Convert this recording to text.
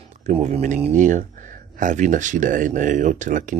Vyombo vimening'inia, havina shida ya aina yoyote, lakini.